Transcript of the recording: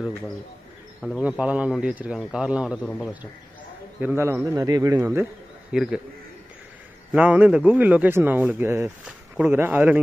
இருக்கு பாருங்க. அந்த பக்கம் பழம்லாம் நோண்டி வச்சுருக்காங்க. கார்லாம் வர்றது ரொம்ப கஷ்டம். இருந்தாலும் வந்து நிறைய வீடுங்க வந்து இருக்குது. நான் வந்து இந்த கூகுள் லொக்கேஷன் நான் உங்களுக்கு கொடுக்குறேன். அதில் நீங்கள்.